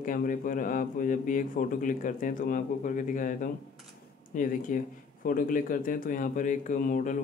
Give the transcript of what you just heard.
कैमरे पर आप जब भी एक फ़ोटो क्लिक करते हैं तो मैं आपको करके दिखा देता हूँ। ये देखिए, फ़ोटो क्लिक करते हैं तो यहाँ पर एक मॉडल।